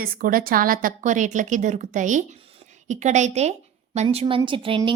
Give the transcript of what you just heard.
కూడా చాలా తక్కువ రేట్లకి దొరుకుతాయి. ఇక్కడైతే మంచి మంచి ట్రెండింగ్.